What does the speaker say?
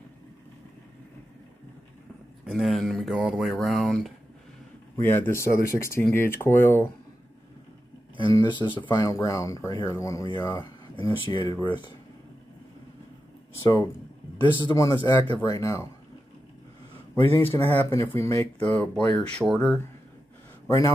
And then we go all the way around. We add this other 16 gauge coil. And this is the final ground right here, the one we initiated with. So this is the one that's active right now. What do you think is going to happen if we make the wire shorter? Right now